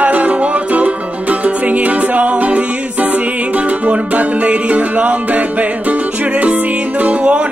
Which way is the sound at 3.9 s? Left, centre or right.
Right.